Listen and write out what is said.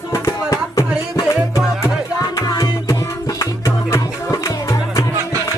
देवरा पढ़िबे को खर्चा नहीं।